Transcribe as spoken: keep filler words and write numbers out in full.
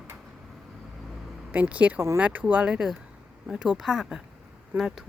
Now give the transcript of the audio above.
เป็นเขตของนาทัวเลยเด้อ นาทัวภาคอะ นาทัว.